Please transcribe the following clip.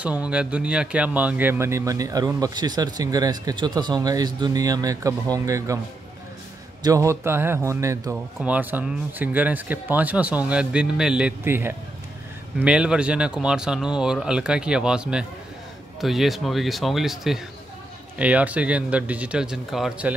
Song है दुनिया क्या मांगे money money, Arun Bakshi sir singer हैं इसके। चौथा सॉन्ग है इस दुनिया में कब होंगे गम, जो होता है होने दो, कुमार सानू सिंगर हैं इसके। पांचवा सॉन्ग है दिन में लेती है, मेल वर्जन है कुमार सानू और अलका की आवाज़ में। तो ये इस मूवी की सॉन्ग लिस्ट थी। ARC के अंदर डिजिटल झनकार चले।